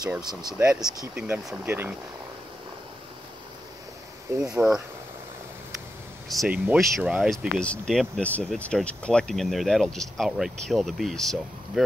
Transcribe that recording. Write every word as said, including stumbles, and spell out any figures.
Absorb some. So that is keeping them from getting over, say, moisturized, because dampness, if it starts collecting in there, that'll just outright kill the bees. So very